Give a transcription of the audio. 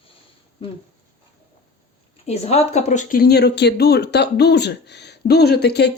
І згадка про шкільні роки дуже, дуже, дуже таке.